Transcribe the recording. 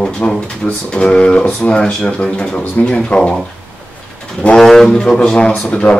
No, odsunąłem się do innego, zmieniłem koło, bo nie wyobrażałem sobie dalej.